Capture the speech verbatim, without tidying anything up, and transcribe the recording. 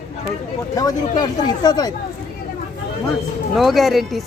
कोट्यावधी रुपये असले तर इथंच आहेत. No guarantee.